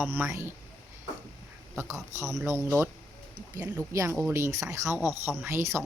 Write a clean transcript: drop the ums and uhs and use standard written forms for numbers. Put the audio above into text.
อมใหม่ ประกอบคอมลงรถ เปลี่ยนลูกยางโอริงสายเข้าออกคอมให้